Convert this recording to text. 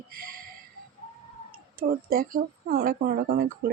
তো দেখো আমরা কোনো রকমে ঘুরে।